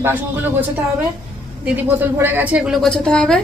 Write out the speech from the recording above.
বাসনগুলো গোছাতে হবে, দিদি বোতল ভরে গেছে, এগুলো গোছাতে হবে।